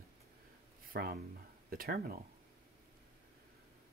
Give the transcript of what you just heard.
From the terminal.